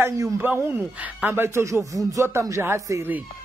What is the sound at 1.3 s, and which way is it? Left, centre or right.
Speech, right.